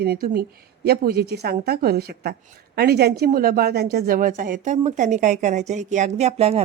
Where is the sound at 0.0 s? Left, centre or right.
Right.